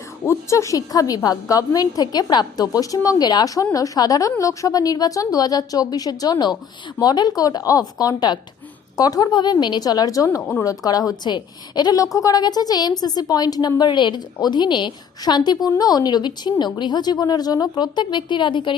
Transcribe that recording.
উচ্চ শিক্ষা বিভাগ, গভর্নমেন্ট থেকে প্রাপ্ত। পশ্চিমবঙ্গের আসন্ন সাধারণ লোকসভা নির্বাচন 2024-এর জন্য model code of conduct কঠোরভাবে মেনে চলার জন্য অনুরোধ করা হচ্ছে। এটা লক্ষ্য করা গেছে যে এমসিসি পয়েন্ট নম্বরের অধীনে শান্তিপূর্ণ ও নিরবিচ্ছিন্ন গৃহজীবনের জন্য প্রত্যেক ব্যক্তির আধিকারিক।